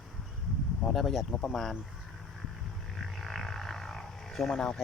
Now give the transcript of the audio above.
พอได้ประหยัดงบประมาณ ช่วงมะนาวแพ